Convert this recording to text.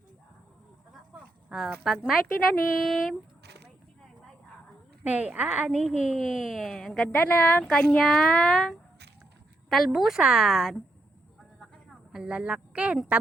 Ah, pag may tinanim, may aanihin. Ang ganda ng kanyang talbusan. Ang lalaki.